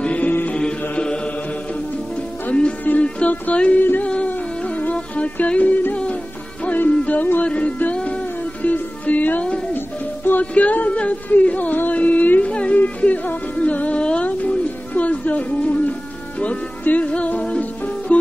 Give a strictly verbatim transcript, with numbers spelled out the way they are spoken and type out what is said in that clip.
أمس التقينا وحكينا عند وردات السياج، وكان في عينيك أحلام وزهو وابتهاج.